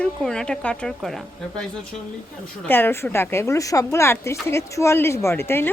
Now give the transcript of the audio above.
কোনাটা কাটার করা। এর প্রাইস হচ্ছে অনলি 1300 টাকা। 1300 টাকা। এগুলো সবগুলো 38 থেকে 44 বডি, তাই না?